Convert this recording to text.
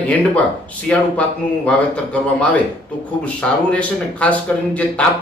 એન્ડમાં શિયાળુ પાકનું વાવેતર કરવામાં આવે તો ખૂબ સારું રહેશે ને ખાસ કરીને જે તાપ.